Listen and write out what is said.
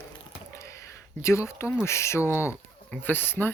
Діло в тому, що весна.